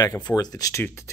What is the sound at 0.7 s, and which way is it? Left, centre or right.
Speech, left.